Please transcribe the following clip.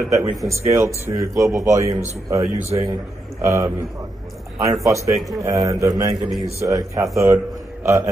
That we can scale to global volumes using iron phosphate and manganese cathode.